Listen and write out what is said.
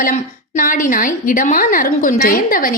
நாடினாய் இடமா நறுங்கொன்றை நயந்தவனே.